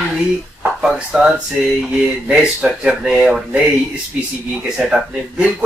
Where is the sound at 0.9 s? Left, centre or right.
Centre.